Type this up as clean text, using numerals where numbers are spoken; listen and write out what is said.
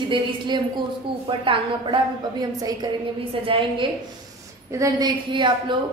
देरी, इसलिए हमको उसको ऊपर टांगना पड़ा। अभी हम सही करेंगे, अभी सजाएंगे। इधर देखिए आप लोग।